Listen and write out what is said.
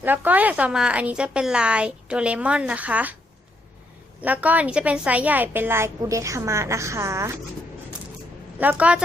แล้วก็อย่างต่อมาอันนี้จะเป็นลายโดเรมอนนะคะ แล้วก็อันนี้จะเป็นไซส์ใหญ่เป็นลายกูเดทามะนะคะ แล้วก็จะ